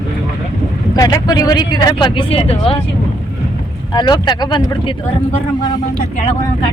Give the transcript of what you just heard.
ಕಡಲೆಪುರಿ ಹುರಿತಿದ್ರಪ್ಪ ಬಿಸಿದು, ಅಲ್ಲಿ ಹೋಗಿ ತಗೊ ಬಂದ್ಬಿಡ್ತಿದ್ದು. ಗರಂ ಗರಂ ಗರಂ ಅಂತ ಕೆಳಗೆ ಒಂದೊಂದು.